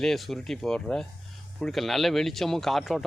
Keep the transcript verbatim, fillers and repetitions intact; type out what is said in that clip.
இலையை சுருட்டி போடுற புழுக்கள். நல்ல வெளிச்சமும் காற்றோட்டம்.